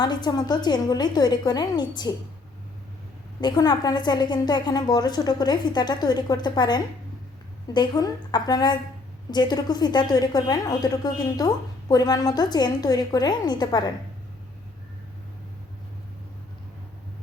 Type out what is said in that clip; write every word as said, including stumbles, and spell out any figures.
আমার ইচ্ছা মতো চেনগুলি তৈরি করে নিচ্ছি। দেখুন, আপনারা চাইলে কিন্তু এখানে বড় ছোট করে ফিতাটা তৈরি করতে পারেন। দেখুন, আপনারা যেতটুকু ফিতা তৈরি করবেন অতটুকু কিন্তু পরিমাণ মতো চেন তৈরি করে নিতে পারেন।